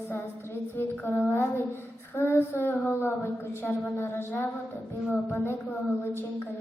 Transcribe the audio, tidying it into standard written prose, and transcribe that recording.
Сестри, і цвіт королевий схилив свою головоньку червоно-рожеву до білого пониклого личинка.